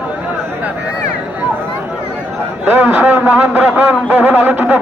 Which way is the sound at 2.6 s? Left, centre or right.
Right.